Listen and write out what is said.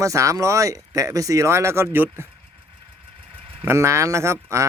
มา300แตะไป400แล้วก็หยุด นานๆนะครับ